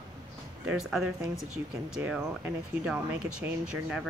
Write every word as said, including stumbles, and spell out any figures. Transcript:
There's other things that you can do, and if you don't make a change, you're never